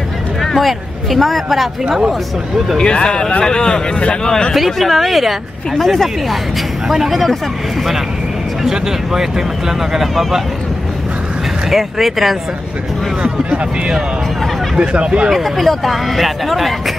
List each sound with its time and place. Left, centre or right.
0.4 s speech: centre
2.8 s speech: left
4.6 s speech: centre
8.6 s speech: centre
11.7 s speech: centre
13.2 s speech: right
15.3 s speech: centre